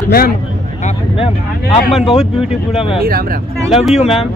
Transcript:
Ma'am, आप मन बहुत ब्यूटीफुल है ma'am. Ram Ram. Love you ma'am.